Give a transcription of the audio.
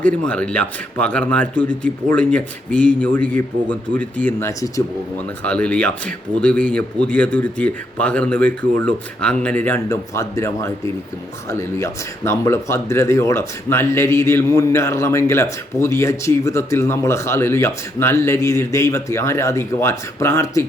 പകരുമാറില്ല. പകർന്നാൽ തുരുത്തി പൊളിഞ്ഞ് വീഞ്ഞൊഴുകിപ്പോകും, തുരുത്തി നശിച്ചു പോകുമെന്ന്. ഹല്ലേലൂയ. പുതുവീഞ്ഞ് പുതിയ തുരുത്തി പകർന്ന് വെക്കുകയുള്ളൂ. അങ്ങനെ രണ്ടും ഭദ്രമായിട്ടിരിക്കും. ഹല്ലേലൂയ. നമ്മൾ ഭദ്രതയോടെ നല്ല രീതിയിൽ മുന്നേറണമെങ്കിൽ പുതിയ ജീവിതത്തിൽ നമ്മൾ ഹല്ലേലൂയ നല്ല രീതിയിൽ ദൈവത്തെ ആരാധിക്കുവാൻ, പ്രാർത്ഥിക്കുവാൻ.